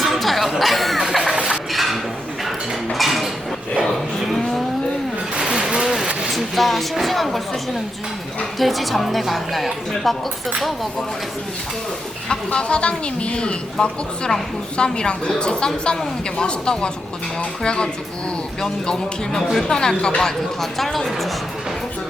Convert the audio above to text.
숨차요. 국을 진짜 싱싱한 걸 쓰시는지 돼지 잡내가 안 나요. 막국수도 먹어보겠습니다. 아까 사장님이 막국수랑 보쌈이랑 같이 쌈 싸먹는 게 맛있다고 하셨거든요. 그래가지고 면 너무 길면 불편할까봐 이렇게 다 잘라서 주시고.